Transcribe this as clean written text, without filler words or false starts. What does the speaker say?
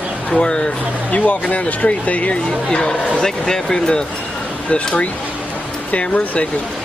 To where you walking down the street, they hear you, you know, because they can tap into the street cameras, they can.